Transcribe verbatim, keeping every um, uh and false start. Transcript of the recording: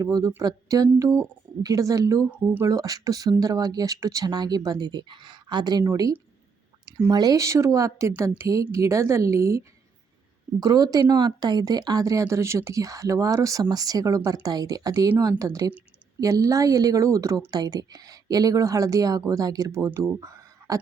ಇರ್ಬೋದು, ಪ್ರತಿಯೊಂದು ಗಿಡದಲ್ಲೂ ಹೂಗಳು ಅಷ್ಟು ಸುಂದರವಾಗಿ ಅಷ್ಟು ಚೆನ್ನಾಗಿ ಬಂದಿದೆ. ಆದರೆ ನೋಡಿ, ಮಳೆ ಶುರುವಾಗ್ತಿದ್ದಂತೆ ಗಿಡದಲ್ಲಿ ಗ್ರೋತ್ ಏನೋ ಆಗ್ತಾ ಇದೆ, ಆದರೆ ಅದರ ಜೊತೆಗೆ ಹಲವಾರು ಸಮಸ್ಯೆಗಳು ಬರ್ತಾ ಇದೆ. ಅದೇನು ಅಂತಂದರೆ ಎಲ್ಲ ಎಲೆಗಳು ಉದುರೋಗ್ತಾ ಇದೆ. ಎಲೆಗಳು ಹಳದಿ ಆಗೋದಾಗಿರ್ಬೋದು.